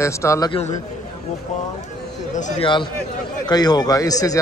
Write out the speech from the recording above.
Stall लगे होंगे, वो 5 से 10 रियाल का ही होगा, इससे।